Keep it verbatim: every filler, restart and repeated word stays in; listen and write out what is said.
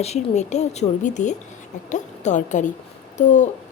খাসির মেটে আর চর্বি দিয়ে একটা তরকারি। তো।